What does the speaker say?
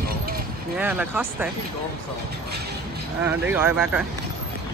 Yeah, Lacoste. À, để gọi bà coi.